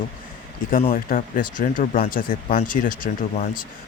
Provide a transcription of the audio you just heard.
এখানেও একটা রেস্টুরেন্টের ব্রাঞ্চ আছে, পানসি রেস্টুরেন্টের ব্রাঞ্চ।